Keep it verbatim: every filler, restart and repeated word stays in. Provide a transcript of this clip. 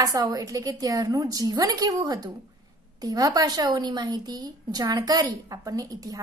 પાસાઓ એટલે કે ત્યારનું જીવન કેવું હતું તેવા પાસાઓની માહિતી, જાણકારી આપણને ઇતિહાસ.